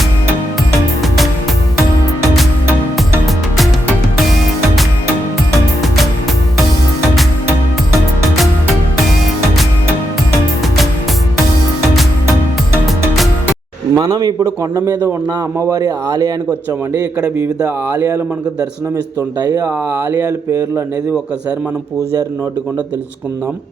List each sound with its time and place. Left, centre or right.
13.9 s a man's voice: right
14.3 s speech: right
16.5 s a man's voice: right
19.4 s speech: right
19.6 s speech: right